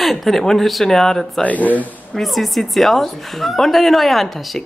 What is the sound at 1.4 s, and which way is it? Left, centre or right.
Speech, left.